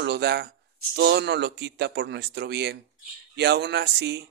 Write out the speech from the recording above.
Lo da, todo nos lo quita por nuestro bien, y aún así